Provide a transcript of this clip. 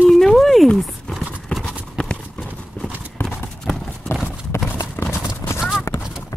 Noise.